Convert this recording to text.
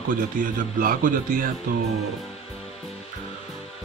हो जाती है। जब ब्लॉक हो जाती है तो।